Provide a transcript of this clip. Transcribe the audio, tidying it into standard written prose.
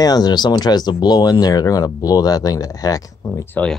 And if someone tries to blow in there, they're going to blow that thing to heck, let me tell you.